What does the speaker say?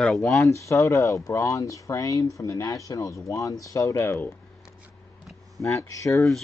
Got a Juan Soto bronze frame from the Nationals. Juan Soto. Max Scherzer.